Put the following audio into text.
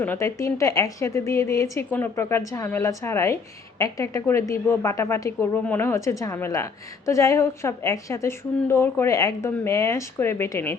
তাই তিনটা একসাথে দিয়ে দিয়েছি, কোনো প্রকার ঝামেলা ছাড়াই। একটা একটা করে দিব, বাটাবাটি করব, মনে হচ্ছে ঝামেলা। তো যাই হোক, সব একসাথে সুন্দর করে একদম ম্যাশ করে বেটে নিচ্ছি।